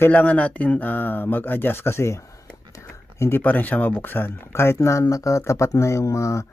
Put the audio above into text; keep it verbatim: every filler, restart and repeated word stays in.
Kailangan natin uh, mag-adjust kasi hindi pa rin siya mabuksan. Kahit na nakatapat na yung mga.